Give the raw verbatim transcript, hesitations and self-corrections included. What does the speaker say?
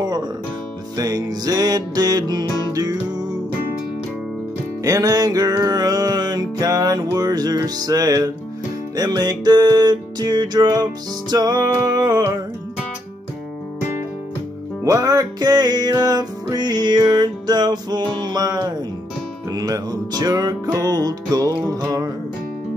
The things it didn't do. In anger, unkind words are said, they make the teardrops start. Why can't I free your doubtful mind and melt your cold, cold heart?